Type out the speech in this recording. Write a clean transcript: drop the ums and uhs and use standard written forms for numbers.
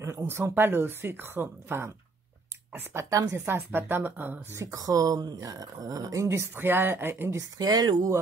On sent pas le sucre, enfin, aspartame, c'est ça, aspartame, un sucre industriel ou.